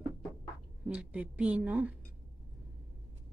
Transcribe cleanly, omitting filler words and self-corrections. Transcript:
El pepino.